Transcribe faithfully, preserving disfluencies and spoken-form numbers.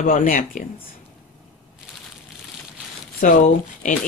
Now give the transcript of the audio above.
About napkins. So, and